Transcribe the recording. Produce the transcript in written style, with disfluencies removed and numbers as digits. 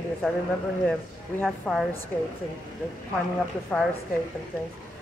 I remember him. We had fire escapes and climbing up the fire escape and things.